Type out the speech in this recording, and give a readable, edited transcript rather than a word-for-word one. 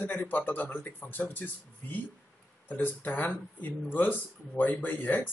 Imaginary part of the analytic function, which is v, that is tan inverse y by x.